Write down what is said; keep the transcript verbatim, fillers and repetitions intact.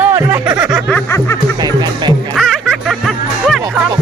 ด้วย แบ่งกันแบ่งกัน เพื่อนของ